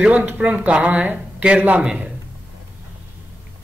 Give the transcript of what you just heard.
तिरुवनंतपुरम कहाँ है? केरला में है।